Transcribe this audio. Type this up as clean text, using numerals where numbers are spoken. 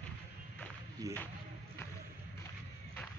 ये।